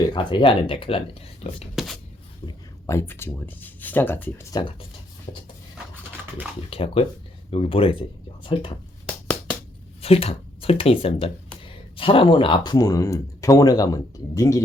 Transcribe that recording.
가서 해야 하는데 큰일 났네. 저렇게 우리 와이프 지금 어디 시장 갔어요. 시장 갔어. 어쨌든 이렇게 해갖고요. 여기 뭐라 했어요? 설탕. 설탕 있습니다. 사람은 아프면은 병원에 가면 링길이.